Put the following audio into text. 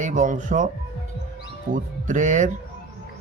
বংশ পুত্রের।